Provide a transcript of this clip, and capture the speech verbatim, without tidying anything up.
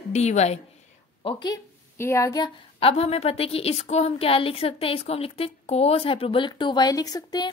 D Y. Okay, ये आ गया। अब हमें पता है कि इसको हम क्या लिख सकते हैं, इसको हम लिखते हैं कोस hyperbolic to Y लिख सकते हैं।